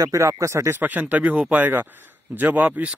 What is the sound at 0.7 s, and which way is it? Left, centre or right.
Speech, right.